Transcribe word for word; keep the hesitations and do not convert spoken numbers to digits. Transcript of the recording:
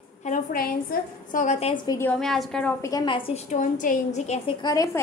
Hello friends, स्वागत है इस वीडियो में। आज का टॉपिक है message tone change कैसे करें।